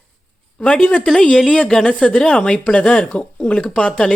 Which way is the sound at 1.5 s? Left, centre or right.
Centre.